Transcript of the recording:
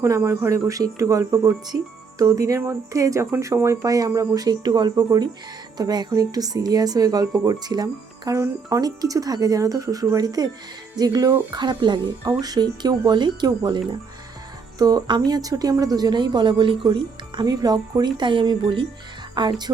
এখন আমার ঘরে বসে একটু গল্প করছি। তো দিনের মধ্যে যখন সময় পাই আমরা বসে একটু গল্প করি, তবে এখন একটু সিরিয়াস হয়ে গল্প করছিলাম, কারণ অনেক কিছু থাকে জানো তো শ্বশুরবাড়িতে যেগুলো খারাপ লাগে, অবশ্যই কেউ বলে কেউ বলে না। তো আমি আর ছোটি আমরা দুজনেই বলা বলি করি, আমি ব্লগ করি তাই আমি বলি, আর।